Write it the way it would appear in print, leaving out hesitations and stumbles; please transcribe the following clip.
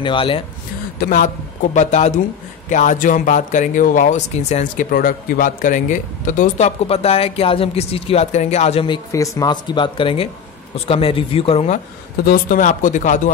वाले हैं। तो मैं आपको बता दूं कि आज जो हम बात करेंगे वो wow skin sense के प्रोडक्ट की बात करेंगे। तो दोस्तों आपको पता है कि आज हम किस चीज़ की बात करेंगे। आज हम एक फेस मास्क की बात करेंगे, उसका मैं रिव्यू करूंगा। तो दोस्तों मैं आपको दिखा दूं।